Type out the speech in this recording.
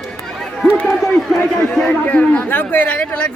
দুর্দান্ত স্ট্রাইকার সেই রাজু।